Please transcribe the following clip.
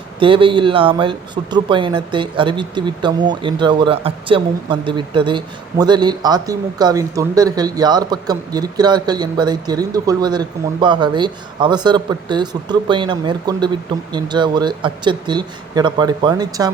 தேவையில்லாமல் சுற்றுப்பயணத்தை அறிவித்துவிட்டோமோ என்ற ஒரு அச்சமும் வந்துவிட்டது. முதலில் அதிமுகவின் தொண்டர்கள் யார் பக்கம் இருக்கிறார்கள் என்பதை தெரிந்து கொள்வதற்கு முன்பாகவே அவசரப்பட்டு சுற்றுப்பயணம் மேற்கொண்டு விட்டோம் என்ற ஒரு அச்சத்தில் எடப்பாடி பழனிசாமி.